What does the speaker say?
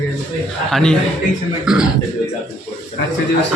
आणि आजच्या दिवस.